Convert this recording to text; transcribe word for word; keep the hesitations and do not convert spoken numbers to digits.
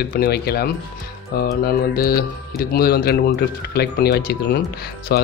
பண்ணி வைக்கலாம். நான் வந்து இதுக்கு முதல் வந்து ரெண்டு மூணு ட்ரிஃப்ட் கலெக்ட் பண்ணி வச்சுக்கிறேன். ஸோ.